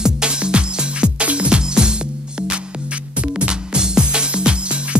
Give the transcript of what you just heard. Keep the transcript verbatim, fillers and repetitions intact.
(no speech)